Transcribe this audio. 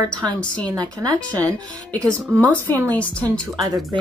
Time seeing that connection because most families tend to either